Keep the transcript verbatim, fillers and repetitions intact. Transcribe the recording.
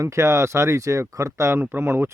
સંખ્યા સારી છે, ખરતાનું પ્રમાણ ઓછું.